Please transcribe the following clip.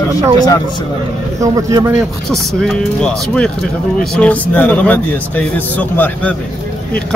Tawmat Lyamani muxtaṣṣ di tteswiq, di ruwisu. Wenni ixsen arɣem ad d-yas, qa di ssuq, merḥba bih.